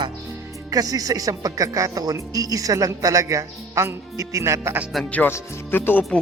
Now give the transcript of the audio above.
Kasi sa isang pagkakataon, iisa lang talaga ang itinataas ng Diyos. Totoo po.